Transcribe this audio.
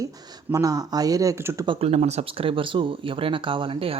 మన ఆ ఏరియాకి చుట్టుపక్కల ఉండే మన సబ్స్క్రైబర్స్ ఎవరైనా కావాలంటే.